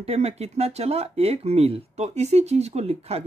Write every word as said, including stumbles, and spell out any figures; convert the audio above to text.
में कितना चला, एक मील। तो इसी चीज को लिखा।